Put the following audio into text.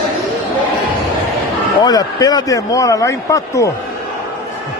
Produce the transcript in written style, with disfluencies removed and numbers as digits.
Olha, pela demora lá, empatou.